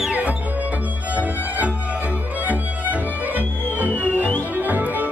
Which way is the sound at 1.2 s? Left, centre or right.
Right.